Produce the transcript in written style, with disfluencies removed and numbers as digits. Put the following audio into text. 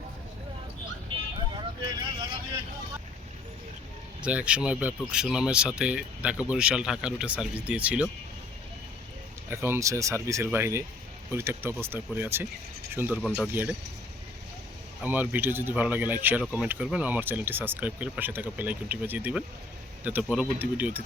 যা একসময় ব্যাপক সুনামের সাথে ঢাকা বরিশাল ঢাকা রুটে সার্ভিস দিয়েছিল। এখন সে সার্ভিসের বাইরে পরিত্যক্ত অবস্থায় পড়ে আছে সুন্দরবন ডগিয়ার্ডে। আমার ভিডিও যদি ভালো লাগে, লাইক, শেয়ার ও কমেন্ট করবেন। আমার চ্যানেলটি সাবস্ক্রাইব করে পাশে থাকা বেল আইকনটি বাজিয়ে দিবেন, যাতে পরবর্তী ভিডিওতে।